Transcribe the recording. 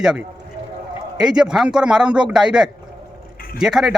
যাবে। এই যে ভয়ঙ্কর মারণ রোগ ডাইব্যাক, যেখানে।